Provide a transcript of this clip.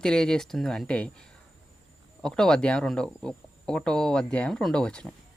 తెలియజేస్తుంది అంటే 1వ అధ్యాయం 2వ వచనం.